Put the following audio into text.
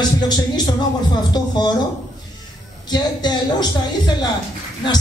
Μας φιλοξενεί στον όμορφο αυτό χώρο. Και τέλος θα ήθελα να